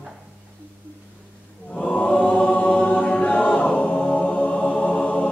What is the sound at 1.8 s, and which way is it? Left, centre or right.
Choir, left.